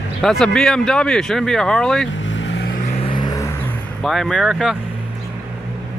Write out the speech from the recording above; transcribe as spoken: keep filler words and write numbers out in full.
That's a B M W, shouldn't it be a Harley? Buy America.